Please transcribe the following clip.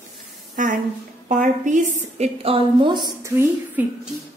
And per piece it almost 350.